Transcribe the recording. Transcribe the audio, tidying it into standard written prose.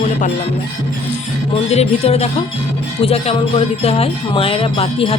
বলে পারলাম না। মন্দিরের ভিতরে দেখো পূজা কেমন করে দিতে হয়, মায়েরা বাতি হাতে।